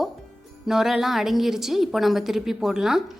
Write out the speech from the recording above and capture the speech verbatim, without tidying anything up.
நுரெல்லாம் அடங்கிருச்சு. இப்போ நம்ம திருப்பி போடலாம்.